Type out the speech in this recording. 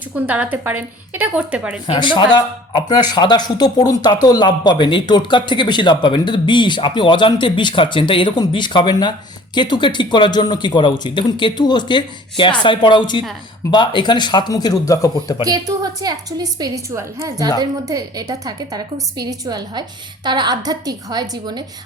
কিছুক্ষণ দাঁড়াতে পারেন, এটা করতে পারেন। হ্যাঁ, সাদা, আপনারা সাদা সুতো পড়ুন, তাতেও লাভ পাবেন, এই টোটকার থেকে বেশি লাভ পাবেন। এটা বিষ, আপনি অজান্তে বিষ খাচ্ছেন, তাই এরকম বিষ খাবেন না। কেতুকে ঠিক করার জন্য কি করা উচিত? দেখুন, কেতু হচ্ছে ক্যাটসাই পড়া উচিত, বা এখানে সাতমুখী রুদ্রাক্ষ পড়তে পারেন। কেতু হচ্ছে অ্যাকচুয়ালি স্পিরিচুয়াল, হ্যাঁ, যাদের মধ্যে এটা থাকে তারা খুব স্পিরিচুয়াল হয়, তারা আধ্যাত্মিক হয় জীবনে।